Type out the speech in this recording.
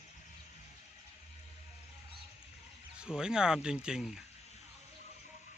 สวยงามจริงๆ